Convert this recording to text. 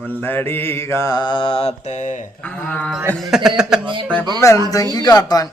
മുല്ലടി കാട്ടേ. എന്നിട്ട് പിന്നെ വെഞ്ചങ്കി കാട്ടാൻ.